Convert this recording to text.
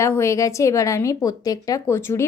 হয়ে গেছে, এবার আমি প্রত্যেকটা কচুরি।